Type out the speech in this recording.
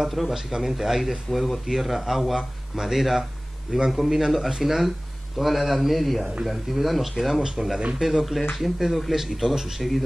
Básicamente aire, fuego, tierra, agua, madera, lo iban combinando. Al final, toda la Edad Media y la Antigüedad nos quedamos con la de Empédocles y Empédocles y todos sus seguidores.